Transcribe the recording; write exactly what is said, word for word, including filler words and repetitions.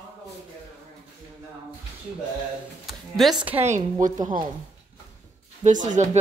I'll go to the other room too, though. Too bad. Yeah. This came with the home. This is a